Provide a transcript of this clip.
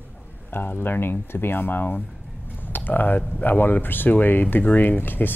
Learning to be on my own. I wanted to pursue a degree in kinesiology.